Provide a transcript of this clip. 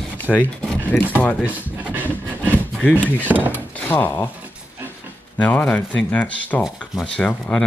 See, it's like this goopy tar. Now I don't think that's stock myself.